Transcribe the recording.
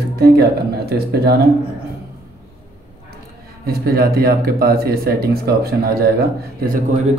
सकते हैं क्या करना है। तो इस पर जाना है, इस पे जाते ही आपके पास ये सेटिंग्स का ऑप्शन आ जाएगा। जैसे कोई भी।